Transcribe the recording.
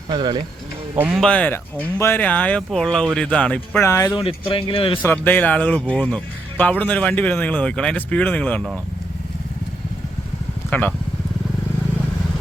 മുതലാളി 9:30 ആയപ്പോൾ ഉള്ള ഒരു ഇതാണ്. ഇപ്പോഴായതുകൊണ്ട് ഇത്രയെങ്കിലും ഒരു ശ്രദ്ധയിൽ ആളുകൾ പോകുന്നു. അപ്പോൾ അവിടുന്ന് ഒരു വണ്ടി വരുന്നത് നിങ്ങൾ നോക്കണം, അതിന്റെ സ്പീഡ് നിങ്ങൾ കണ്ടോണം. കണ്ടോ?